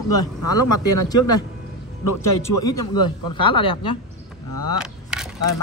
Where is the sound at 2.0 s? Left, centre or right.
Left.